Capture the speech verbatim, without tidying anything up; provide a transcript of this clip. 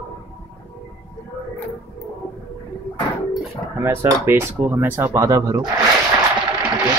हमेशा बेस को हमेशा आप आधा भरो, ओके।